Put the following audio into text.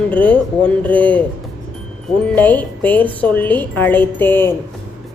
3:1. உன்னை பேர் சொல்லி அழைத்தேன்.